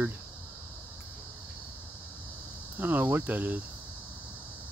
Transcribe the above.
I don't know what that is.